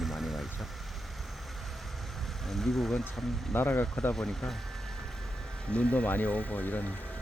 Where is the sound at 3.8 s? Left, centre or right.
Centre.